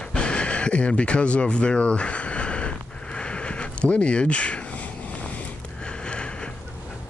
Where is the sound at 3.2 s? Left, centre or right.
Centre.